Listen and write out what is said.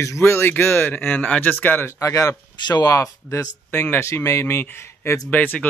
She's really good, and I gotta show off this thing that she made me. It's basically